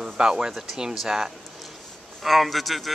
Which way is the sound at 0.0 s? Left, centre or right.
Centre.